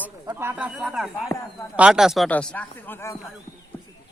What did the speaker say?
পাটাস পাটাস।